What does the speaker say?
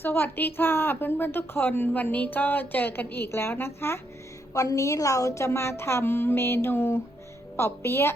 สวัสดีค่ะเพื่อนๆทุกคนวันนี้ก็เจอกันอีกแล้วนะคะ วันนี้เราจะมาทำเมนู ปอเปี๊ยะ